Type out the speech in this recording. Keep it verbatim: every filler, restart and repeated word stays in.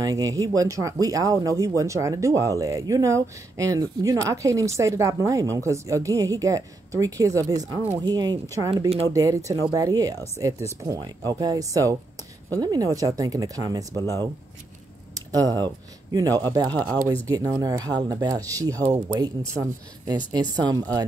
And he wasn't trying, we all know he wasn't trying to do all that, you know. And, you know, I can't even say that I blame him because, again, he got three kids of his own. He ain't trying to be no daddy to nobody else at this point, okay? So, but let me know what y'all think in the comments below. Uh, you know, about her always getting on her, hollering about she hoe waiting some in, in some uh,